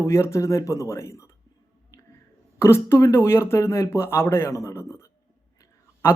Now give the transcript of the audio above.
ഉയർത്തെഴുന്നേൽപ്പെന്ന് പറയുന്നത്. ക്രിസ്തുവിന്റെ ഉയർത്തെഴുന്നേൽപ്പ് അവിടെയാണ് നടന്നത്.